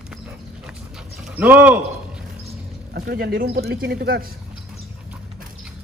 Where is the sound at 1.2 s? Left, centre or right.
Centre.